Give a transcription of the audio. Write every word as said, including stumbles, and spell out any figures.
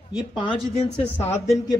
ये पाँच दिन से सात दिन के।